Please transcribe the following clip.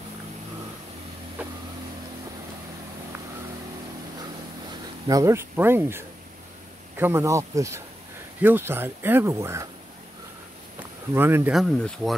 Now there's springs coming off this hillside everywhere, running down in this water.